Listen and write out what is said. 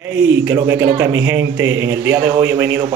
Hey, qué lo que, mi gente. En el día de hoy he venido.